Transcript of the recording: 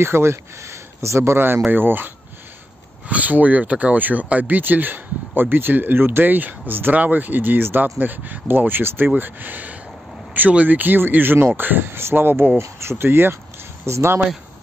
Їхали, забираємо його в свою, як така кажучи, обитель, обитель людей, здравих і дієздатних, благочестивих чоловіків і жінок. Слава Богу, що ти є з нами.